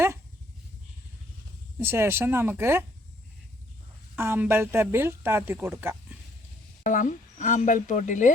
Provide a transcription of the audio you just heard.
ശേഷം നമുക്ക് ആമ്പൽ ടബിൽ താത്തി കൊടുക്കാം. വളം ആമ്പൽ പോട്ടിൽ.